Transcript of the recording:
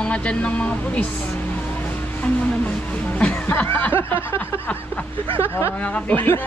Mga tiyan ng mga pulis. Ano naman? Oo, nakapili na.